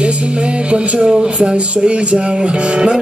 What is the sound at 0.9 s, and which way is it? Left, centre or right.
Speech, right.